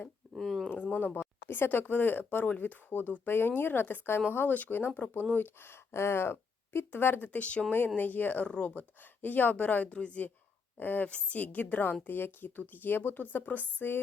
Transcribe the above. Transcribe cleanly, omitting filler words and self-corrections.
З Монобанку. Після того, як ввели пароль від входу в Payoneer, натискаємо галочку, і нам пропонують підтвердити, що ми не є робот. І я обираю, друзі, всі гідранти, які тут є, бо тут запросили.